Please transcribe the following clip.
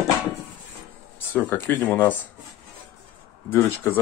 Все, как видим, у нас дырочка.